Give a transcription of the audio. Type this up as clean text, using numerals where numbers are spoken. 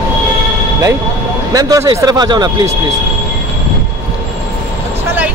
नहीं मैम थोड़ा सा इस तरफ आ जाओ ना प्लीज़ प्लीज़। अच्छा।